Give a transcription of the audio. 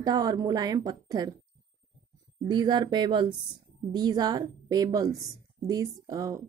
और मुलायम पत्थर। These are pebbles, these are pebbles, these.